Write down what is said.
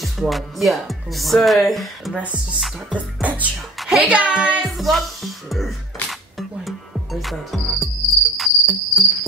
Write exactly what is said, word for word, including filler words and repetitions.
Just once. Yeah. So let's just start this intro. Hey guys, welcome. Wait, where's that?